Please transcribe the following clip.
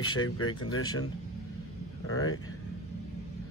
Shape, great condition. All right.